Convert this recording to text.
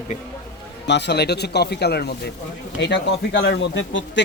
মাশাআল্লাহ, এটা হচ্ছে কফি কালারের মধ্যে, এটা কফি কালারের মধ্যে প্রত্যেক।